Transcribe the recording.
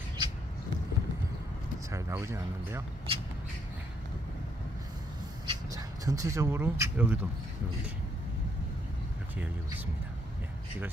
잘 나오진 않는데요. 자, 전체적으로 여기도 이렇게 열리고 있습니다. 예, 이것이.